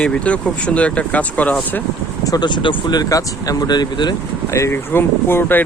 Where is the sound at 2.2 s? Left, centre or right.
Left.